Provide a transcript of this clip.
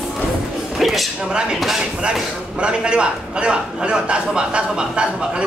Sige, marami, marami, marami. Maraming kaliwa, kaliwa, kaliwa, taas baba, taas baba, taas baba, kaliwa.